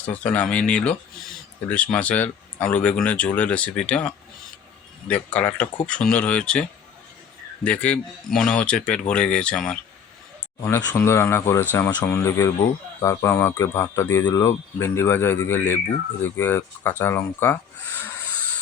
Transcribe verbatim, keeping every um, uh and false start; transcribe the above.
আস্তে আস্তে নামিয়ে নিল। ইলিশ মাছের আলু বেগুনের ঝোলের রেসিপিটা দেখ, কালারটা খুব সুন্দর হয়েছে, দেখেই মনে হচ্ছে পেট ভরে গিয়েছে আমার। অনেক সুন্দর রান্না করেছে আমার সম্বন্ধিকের বউ। তারপর আমাকে ভাতটা দিয়ে দিল, ভেন্ডি ভাজা, এদিকে লেবু, এদিকে কাঁচা লঙ্কা।